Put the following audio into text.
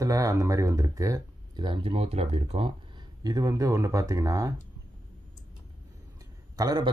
அந்த மாதிரி வந்திருக்கு. இது 5 முகத்தில் அப்படி இருக்கும். இது வந்து ஒன்று பார்த்தீங்கன்னா கலரை.